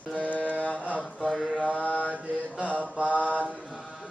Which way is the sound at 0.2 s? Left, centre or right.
Left.